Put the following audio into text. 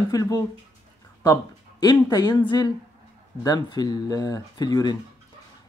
في البول. طب إمتى ينزل دم في ال urine؟